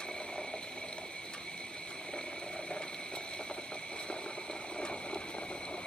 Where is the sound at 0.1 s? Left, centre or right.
Left.